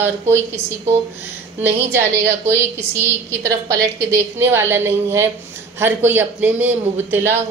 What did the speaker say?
और कोई किसी को नहीं जानेगा, कोई किसी की तरफ पलट के देखने वाला नहीं है, हर कोई अपने में मुब्तला।